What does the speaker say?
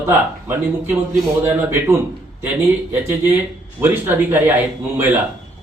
स्वतः माननीय मुख्यमंत्री महोदयांना भेटून त्यांनी याचे जे वरिष्ठ अधिकारी आहेत मुंबईला.